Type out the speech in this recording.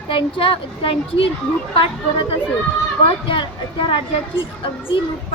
त्यांची लूटपाट करत असे व त्या त्या राज्याची अगदी लूटपाट.